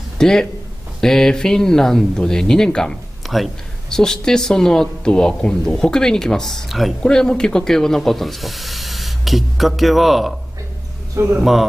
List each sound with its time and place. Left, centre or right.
0.2 s speech: centre
11.2 s speech: right